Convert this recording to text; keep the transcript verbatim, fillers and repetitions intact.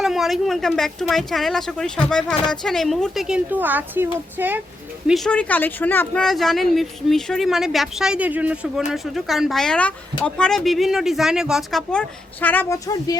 আসসালামু আলাইকুম, welcome back to my channel. আশা করি সবাই ভালো আছেন। এই মুহূর্তে কিন্তু আছি হচ্ছে মিশরি কালেকশনে। আপনারা জানেন মিশরি মানে ব্যবসায়ীদের জন্য সুবর্ণ সুযোগ, কারণ ভাইয়ারা অফারে বিভিন্ন ডিজাইনের গজ কাপড় সারা বছর দিয়ে।